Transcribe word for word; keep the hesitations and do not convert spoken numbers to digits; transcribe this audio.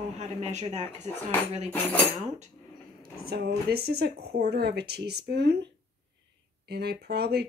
How to measure that because it's not a really big amount. So this is a quarter of a teaspoon, and I probably